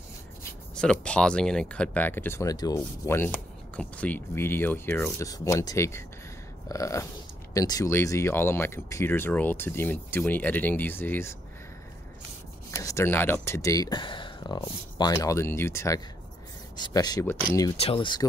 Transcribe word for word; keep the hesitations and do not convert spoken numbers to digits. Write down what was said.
Instead of pausing it and cut back, I just wanna do a one complete video here with just one take. Uh, been too lazy. All of my computers are old to even do any editing these days 'cause they're not up to date. Um, buying all the new tech, especially with the new telescope.